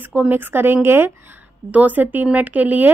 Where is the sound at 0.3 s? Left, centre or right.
Right.